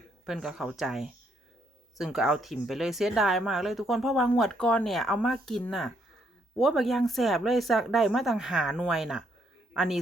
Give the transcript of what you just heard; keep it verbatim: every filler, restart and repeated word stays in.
เพิ่นก็เข้าใจ ซึ่งก็เอาถิ่มไปเลยเสียดายมากเลยทุกคนเพราะว่างวดก่อนเนี่ยเอามากินน่ะโอ้ยบักอย่างแซ่บเลยสักได้มาตั้งห้าหน่วยน่ะ อันนี้